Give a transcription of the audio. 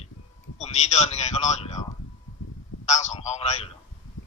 กลุ่มนี้เดินยังไงก็รอดอยู่แล้ว ตั้งสองห้องได้อยู่แล้ว